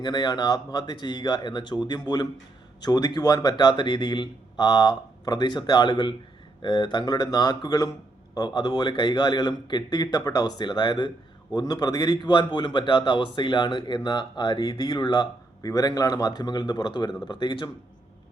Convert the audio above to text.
എങ്ങനെയാണ് ആത്മഹത്യ ചെയ്യുക എന്ന ചോദ്യം പോലും ചോദിക്കുവാൻ പറ്റാത്ത രീതിയിൽ ആ പ്രദേശത്തെ ആളുകൾ തങ്ങളുടെ നാക്കുകളും അതുപോലെ കൈകാലുകളും കെട്ടിയിട്ടപ്പെട്ട അവസ്ഥയിൽ, അതായത് ഒന്ന് പ്രതികരിക്കുവാൻ പോലും പറ്റാത്ത അവസ്ഥയിലാണ് എന്ന ആ രീതിയിലുള്ള വിവരങ്ങളാണ് മാധ്യമങ്ങളിൽ നിന്ന് പുറത്തു വരുന്നത്. പ്രത്യേകിച്ചും.